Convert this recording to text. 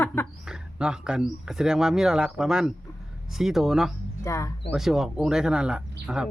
เนาะกันก็แสดงว่ามีหลักๆประมาณ4ตัวเนาะ จ้า ว่าสิออกองค์ใดเท่านั้นล่ะนะครับ